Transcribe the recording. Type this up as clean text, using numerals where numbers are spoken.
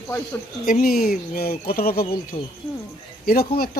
65। এমনি কথা টথা বলতো এরকম একটা।